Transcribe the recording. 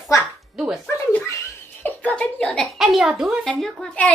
Quatro. Duas. Quatro é melhor. Quatro é melhor, né? É melhor duas? É melhor quatro. É.